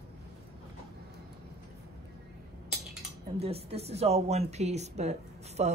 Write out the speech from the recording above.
And this is all one piece, but faux.